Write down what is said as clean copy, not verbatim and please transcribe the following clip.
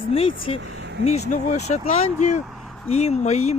Різниці між Новою Шотландією і моїм.